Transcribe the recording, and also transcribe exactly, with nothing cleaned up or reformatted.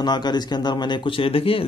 बनाकर इसके अंदर मैंने कुछ, ये देखिए।